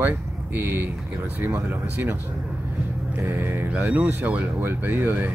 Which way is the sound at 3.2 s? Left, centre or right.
Right.